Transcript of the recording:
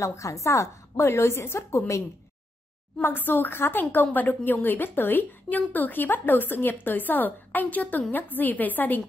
Lòng khán giả bởi lối diễn xuất của mình. Mặc dù khá thành công và được nhiều người biết tới, nhưng từ khi bắt đầu sự nghiệp tới giờ, anh chưa từng nhắc gì về gia đình.